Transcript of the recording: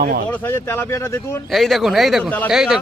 বড় সাইজের তেলাপিয়াটা দেখুন। এই দেখুন, এই দেখুন, এই দেখুন।